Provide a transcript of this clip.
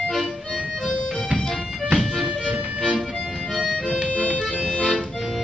(no speech)